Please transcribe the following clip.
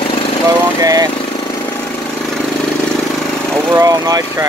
Low on gas. Overall, nice tractor.